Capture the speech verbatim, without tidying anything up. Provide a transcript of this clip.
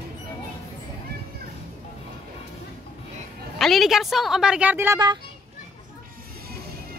Allez les garçons, on va regarder là-bas.